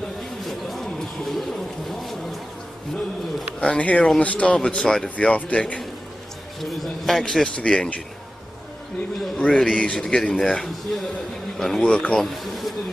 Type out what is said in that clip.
And here on the starboard side of the aft deck, access to the engine. Really easy to get in there and work on.